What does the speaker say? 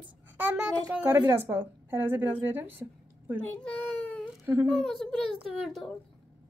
Qara biraz bal. Pərəvizə biraz verir misin? Buyurun. Olmasa biraz da verdi orada.